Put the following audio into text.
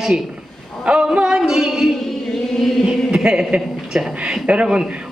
다시 어머니. 네. 자, 여러분.